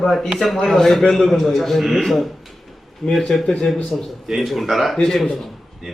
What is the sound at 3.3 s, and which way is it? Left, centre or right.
A man's voice, centre.